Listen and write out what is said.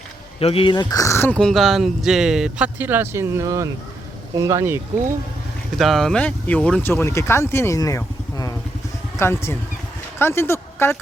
여기는 큰 공간, 이제 파티를 할 수 있는 공간이 있고, 그 다음에 이 오른쪽은 이렇게 깐틴이 있네요. 깐틴도.